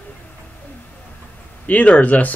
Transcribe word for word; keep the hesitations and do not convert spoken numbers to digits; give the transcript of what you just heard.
Either the